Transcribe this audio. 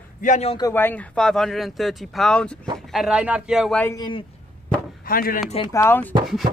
Wian Jonker weighing 530 pounds, and Reinhard here weighing in 110 pounds.